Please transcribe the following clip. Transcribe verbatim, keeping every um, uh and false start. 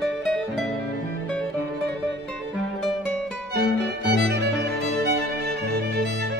(no speech)